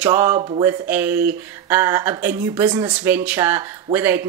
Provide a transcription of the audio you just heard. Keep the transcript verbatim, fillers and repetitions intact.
Job, with a, uh, a, a new business venture, whether it